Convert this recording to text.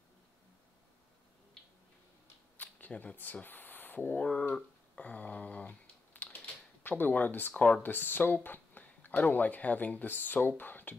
Okay, that's a 4. Probably want to discard the soap. I don't like having the soap, to